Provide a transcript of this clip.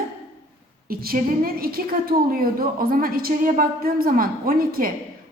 İçerinin iki katı oluyordu. O zaman içeriye baktığım zaman 12.